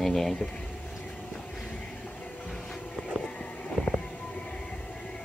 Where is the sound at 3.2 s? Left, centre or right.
Left.